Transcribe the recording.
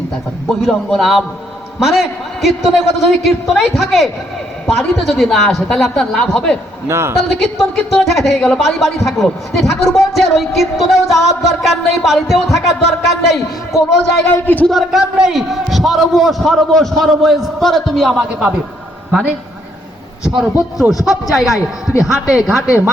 চিন্তা করেন, বহিরঙ্গ নাম মানে কীর্তনের কথা যদি কীর্তনেই থাকে, বাড়িতে যদি না আসে তাহলে আপনার লাভ হবে না। তাহলে তো কীর্তন কীর্তনে থেকে থেকে গেল, বাড়ি বাড়ি থাকলো। যে ঠাকুর বলছেন ওই কীর্তনেও যাওয়ার দরকার নেই, বাড়িতেও থাকার দরকার নেই, কোনো জায়গায় কিছু দরকার নেই, সর্ব সর্ব সর্ব স্তরে তুমি আমাকে পাবে। মানে সর্বত্র সব জায়গায় তুমি হাটে ঘাটে।